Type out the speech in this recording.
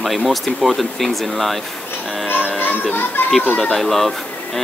My most important things in life and the people that I love.